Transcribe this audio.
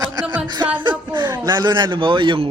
Huwag naman sana po. Lalo na halimbawa yung